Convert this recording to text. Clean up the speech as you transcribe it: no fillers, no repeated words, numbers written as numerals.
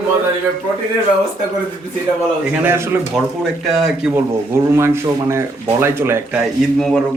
মজা নিবে, প্রোটিনের ব্যবস্থা করে দিতেছি, এটা বলা উচিত। এখানে আসলে ভরপুর একটা কি বলবো গরুর মাংস, মানে বলাই চলে একটা ঈদ মোবারক।